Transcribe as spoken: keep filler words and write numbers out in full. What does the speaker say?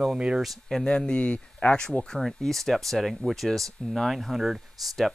Millimeters, and then the actual current E-step setting, which is nine hundred step.